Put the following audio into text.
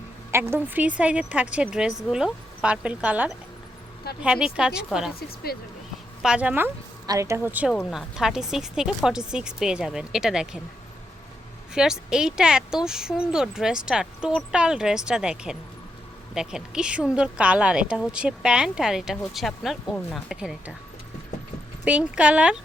একদম ফ্রি সাইজের থাকছে ড্রেসগুলো, purple colour, heavy কাজ করা। পাজামা, আর এটা হচ্ছে ওড়না। 36 থেকে 46 পেয়ে যাবেন। এটা দেখেন ফিয়ার্স, এইটা এত সুন্দর ড্রেসটা, টোটাল ড্রেসটা দেখেন, দেখেন কি সুন্দর কালার। এটা হচ্ছে প্যান্ট আর এটা হচ্ছে আপনার ওড়না। দেখেন এটা পিঙ্ক কালার।